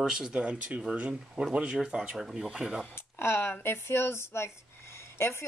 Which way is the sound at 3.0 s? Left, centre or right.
Left.